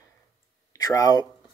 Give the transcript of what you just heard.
Trout.